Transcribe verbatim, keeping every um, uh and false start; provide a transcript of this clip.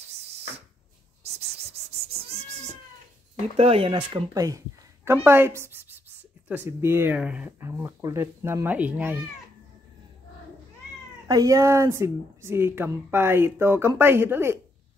Ito, ayan na si Kampay. Kampay! Psst, psst, psst. Ito si Bear, ang makulit na maingay. Ayan, si, si Kampay. Ito, Kampay, dali.